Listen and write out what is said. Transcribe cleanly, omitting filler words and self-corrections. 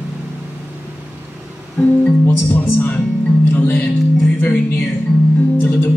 Once upon a time, in a land very, very near, there lived a